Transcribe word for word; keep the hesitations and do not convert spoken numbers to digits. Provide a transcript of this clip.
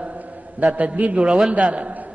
دا تدبیر جوړول دا.